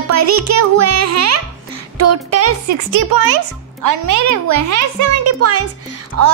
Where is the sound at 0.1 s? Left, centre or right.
Right.